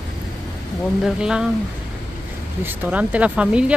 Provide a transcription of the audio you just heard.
Wonderland, Ristorante La Familia.